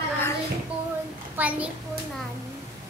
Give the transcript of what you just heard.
Panipunan.